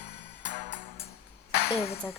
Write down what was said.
Evet.